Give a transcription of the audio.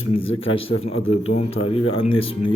İsminizi, karşı tarafın adı, doğum tarihi ve anne ismini.